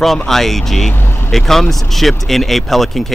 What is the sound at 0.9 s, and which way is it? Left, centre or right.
Vehicle, left.